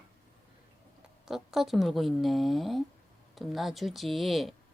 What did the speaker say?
끝까지 물고 있네. 좀 놔주지.